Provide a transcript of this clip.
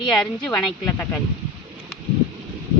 அரிஞ்சு வணக்கல தக்காளி.